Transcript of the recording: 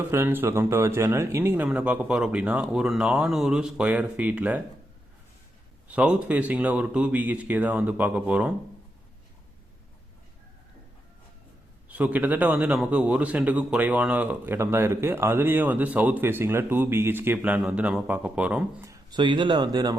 Friends, welcome to our channel. இன்றைக்கி நம்ம என்ன பார்க்க போகிறோம் அப்படின்னா, ஒரு 400 ஸ்கொயர் ஃபீட்டில் சவுத் ஃபேஸிங்கில் ஒரு 2 BHK தான் வந்து பார்க்க போகிறோம். ஸோ கிட்டத்தட்ட வந்து நமக்கு ஒரு சென்ட்டுக்கு குறைவான இடம் தான் இருக்குது. அதுலேயே வந்து சவுத் ஃபேஸிங்கில் 2 BHK plan வந்து நம்ம பார்க்க போகிறோம். ஸோ இதில் வந்து நமக்கு